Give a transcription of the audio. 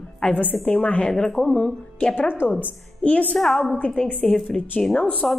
Aí você tem uma regra comum que é para todos. E isso é algo que tem que se refletir, não só